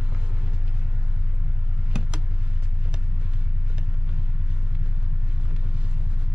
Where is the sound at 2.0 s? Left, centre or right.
Centre.